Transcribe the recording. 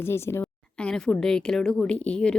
ചേച്ചീന്റെ അങ്ങനെ ഫുഡ് കഴിക്കലോട് കൂടി ഈ ഒരു.